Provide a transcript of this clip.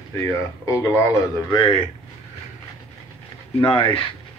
The Ogalalla is a very nice